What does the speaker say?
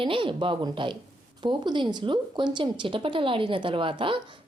బాగుంటాయి. పోపు దినుసులు కొంచెం చిటపటలాడిన తర్వాత.